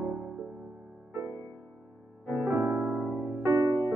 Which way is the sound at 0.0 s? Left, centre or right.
Centre.